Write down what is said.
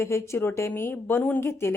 हे चिरोटे मी बनवून घेतले.